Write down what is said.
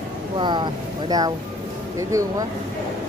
Wow, quả đào dễ thương quá.